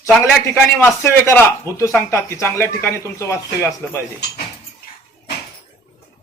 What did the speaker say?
चांगल्या ठिकाणी वास्तव्य करा. बुद्ध सांगतात की चांगल्या ठिकाणी तुमचं वास्तव्य असलं पाहिजे.